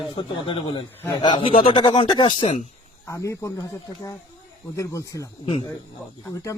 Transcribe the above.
সত্য কথাটা বলেন। আপনি কত টাকা কন্ট্যাক্টে আসছেন? আমি 15,000 টাকা ওদের বলছিলাম, ওইটা।